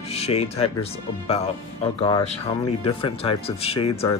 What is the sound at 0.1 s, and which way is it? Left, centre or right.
Speech, centre.